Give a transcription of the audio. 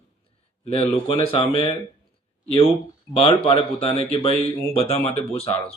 એટલે લોકોને સામે એવું બહાર પાડે પોતાને કે ભાઈ, હું બધા માટે બહુ સારો છું.